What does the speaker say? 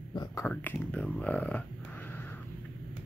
Not Card Kingdom.